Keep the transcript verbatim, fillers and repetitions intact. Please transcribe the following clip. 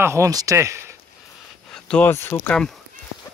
Homestay. Those who come.